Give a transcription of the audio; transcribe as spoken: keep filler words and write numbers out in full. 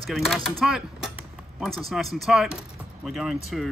It's getting nice and tight. Once it's nice and tight, we're going to